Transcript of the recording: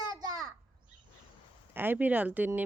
এই বিড়াল, তুই।